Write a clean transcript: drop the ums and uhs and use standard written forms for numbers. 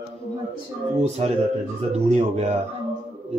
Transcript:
अच्छा। वो सारे जाते हैं, जैसे धूनी हो गया।